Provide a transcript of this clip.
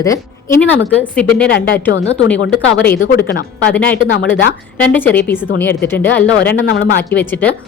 ഇനി നമുക്ക് സിബിന്റെ രണ്ടറ്റം ഒന്ന് തുണി കൊണ്ട് കവർ ചെയ്ത് കൊടുക്കണം. അപ്പം അതിനായിട്ട് നമ്മളിതാ രണ്ട് ചെറിയ പീസ് തുണി എടുത്തിട്ടുണ്ട്. അല്ല ഒരെണ്ണം നമ്മൾ മാറ്റി വെച്ചിട്ട്